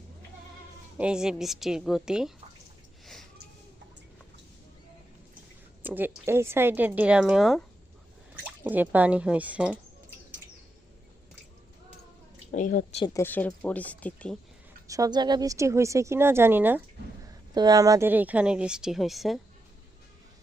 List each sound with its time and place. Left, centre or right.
0.9 s speech: centre
5.8 s a woman's voice: centre
8.6 s a woman's voice: centre
12.5 s a woman's voice: left
13.1 s speech: centre
14.8 s a woman's voice: centre